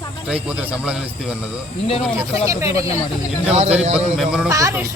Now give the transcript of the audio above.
Strike ಹೋದ್ರೆ ಸಂಬಳ ನಿಲ್ಲಿಸ್ತೀವಿ ಅನ್ನೋದು. ಹಿಂದೆನೂ ಒಂದ್ಸಲ ಪ್ರತಿಭಟನೆ ಮಾಡಿದ್ವಿ. ಹಿಂದೆ ಒಂದ್ಸರಿ ಬಂದು ಮೆಮೊರಂಡಮ್ ಕೊಟ್ಟು ಹೋಗಿದ್ವಿ.